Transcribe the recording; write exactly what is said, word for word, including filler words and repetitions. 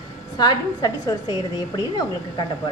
சார்டின் சட்டி சோறு செய்கிறது எப்படின்னு உங்களுக்கு காட்ட போகிறேன்.